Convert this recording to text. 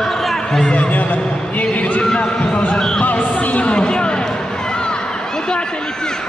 Неэффективно продолжает. Балл синему. Куда ты летишь?